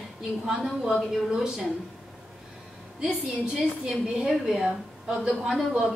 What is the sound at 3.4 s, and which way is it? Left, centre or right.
A woman's voice, centre.